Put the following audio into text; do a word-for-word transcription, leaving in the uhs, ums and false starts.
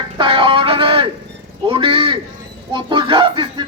টাকা অর্ডারে উনি উপজেলা।